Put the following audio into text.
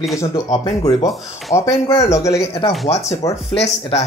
এপ্লিকেশ্যনটো open কৰিব। Open কৰাৰ লগে লগে এটা হোৱাটছএপৰ ফ্লেছ এটা।